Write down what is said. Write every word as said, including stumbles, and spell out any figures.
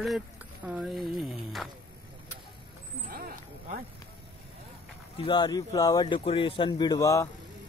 Tiwari flower decoration Bidwa.